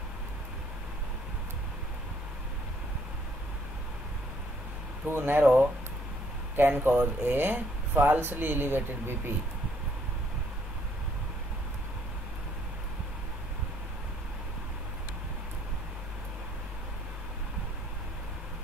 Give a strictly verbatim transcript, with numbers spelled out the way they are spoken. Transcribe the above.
Too narrow can cause a falsely elevated B P.